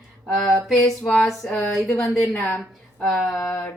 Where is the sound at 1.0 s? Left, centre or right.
Centre.